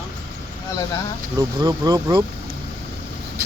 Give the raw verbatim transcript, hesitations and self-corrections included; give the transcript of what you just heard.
อะไรนะ รูปรูปรูปรูป.